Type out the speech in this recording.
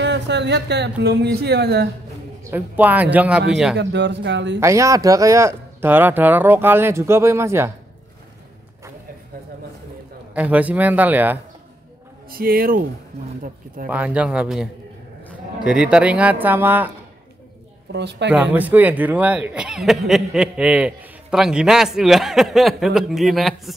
Saya lihat kayak belum ngisi ya Mas ya. Tapi panjang sapinya. Kendor sekali. Kayaknya ada kayak darah-darah lokalnya juga Pak Mas ya. Basi mental ya. Siero, mantap kita. Panjang sapinya. Jadi teringat sama prospek brangusku yang di rumah. Trengginas juga. Trengginas.